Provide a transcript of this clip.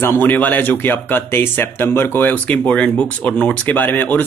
Exam होने वाला है जो कि आपका 23 सितंबर को है, उसके इंपॉर्टेंट बुक्स और नोट्स के बारे में। और उस